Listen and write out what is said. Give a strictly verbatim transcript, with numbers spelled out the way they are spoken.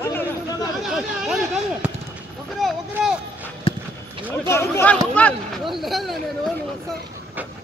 ఒకరు ఒకరు.